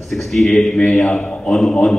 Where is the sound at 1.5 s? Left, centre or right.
Centre.